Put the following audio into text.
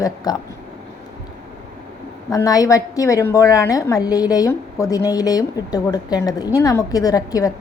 വെക്കാം. നന്നായി വറ്റി വരുമ്പോഴാണ് മല്ലിയിലയും പുതിനയിലയും ഇട്ട് കൊടുക്കേണ്ടത്. ഇനി നമുക്കിത് ഇറക്കി വെക്കാം.